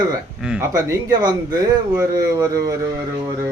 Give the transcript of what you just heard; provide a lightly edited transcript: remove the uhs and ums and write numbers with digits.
அப்ப நீங்க வந்து ஒரு ஒரு ஒரு ஒரு ஒரு.